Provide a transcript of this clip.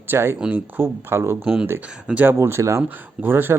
চাই উনি খুব ভালো ঘুম দেখ। যা বলছিলাম, ঘোড়াশাল।